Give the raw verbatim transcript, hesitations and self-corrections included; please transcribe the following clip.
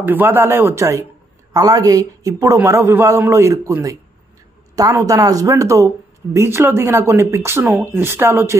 వివాదాలే వచ్చాయి. అలాగే ఇప్పుడు మరో వివాదంలో ఇరుక్కుంది. తాను తన హస్బెండ్తో బీచ్లో దిగిన కొన్ని పిక్స్ను ఇన్స్టాలో.